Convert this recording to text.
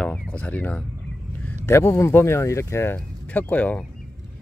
고사리는 대부분 보면 이렇게 폈고요.